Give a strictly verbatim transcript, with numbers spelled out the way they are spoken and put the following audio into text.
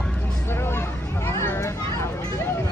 Literally.